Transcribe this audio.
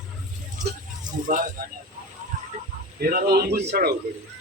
પેલા તો ઊભું જ ચડાવવું પડે.